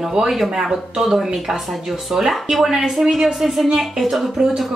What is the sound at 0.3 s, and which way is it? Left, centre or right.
A woman's voice, centre.